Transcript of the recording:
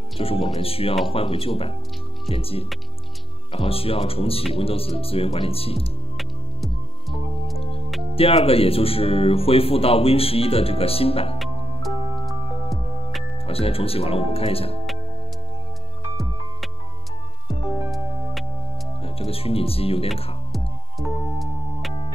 就是我们需要换回旧版，点击，然后需要重启 Windows 资源管理器。第二个也就是恢复到 Win 11的这个新版。好，现在重启完了，我们看一下，这个虚拟机有点卡。